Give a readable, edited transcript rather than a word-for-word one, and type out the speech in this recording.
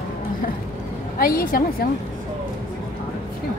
阿姨，行了行了。